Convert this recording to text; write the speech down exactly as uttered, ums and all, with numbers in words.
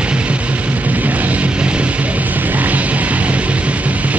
(no speech)